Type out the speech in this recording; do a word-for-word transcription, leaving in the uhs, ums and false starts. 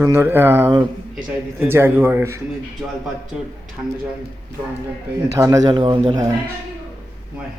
সুন্দর এটার ভিতরে জ্যাগুয়ারের। তুমি জল পাচ্ছ, ঠান্ডা জল, গরম জল পেয়ে যাচ্ছ। ঠান্ডা জল, গরম জল, হ্যাঁ। তোমার।